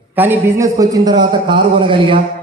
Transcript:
కానీ బిజినెస్కి వచ్చిన తర్వాత కారు కొనగలిగా.